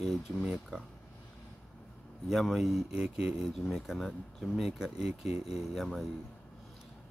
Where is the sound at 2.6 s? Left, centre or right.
Centre.